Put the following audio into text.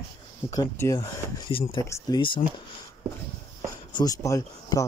Dann könnt ihr diesen Text lesen. Fußball, bla.